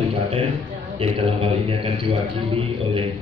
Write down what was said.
Klaten yang dalam hal ini akan diwakili oleh